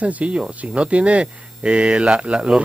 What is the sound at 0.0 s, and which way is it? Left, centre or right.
Speech, right.